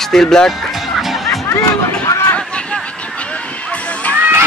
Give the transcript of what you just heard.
Still black.